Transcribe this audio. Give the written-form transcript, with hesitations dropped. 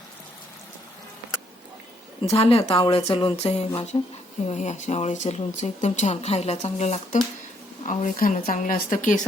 झालं आता आवळ्याचं लोणचं हे माझं. हे असे आवळ्याचं लोणचं एकदम छान खायला चांगलं लागतं. आवळे खाणं चांगलं असतं. केस.